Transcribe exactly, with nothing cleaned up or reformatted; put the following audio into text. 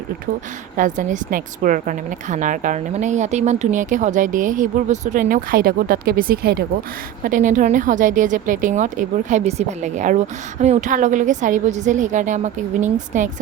উঠোঁ ৰাজধানীৰ স্নেক্সবোৰৰ কাৰণে, মানে খানাৰ কাৰণে। মানে ইয়াতে ইমান ধুনীয়াকৈ সজাই দিয়ে, সেইবোৰ বস্তুটো এনেও খাই থাকোঁ, তাতকৈ বেছি খাই থাকোঁ, বাট এনেধৰণে সজাই দিয়ে যে প্লেটিঙত, এইবোৰ খাই বেছি ভাল লাগে। আৰু আমি উঠাৰ লগে লগে চাৰি বাজিছিল, সেইকাৰণে আমাক ইভিনিং স্নেক্স।